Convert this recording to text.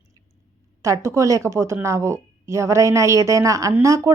తట్టుకోలేకపోతున్నావు. ఎవరైనా ఏదైనా అన్నా కూడా.